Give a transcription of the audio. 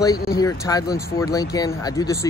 Clayton here at Tidelands Ford Lincoln. I do this